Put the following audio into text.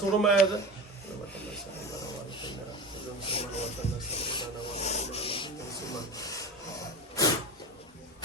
Suruma.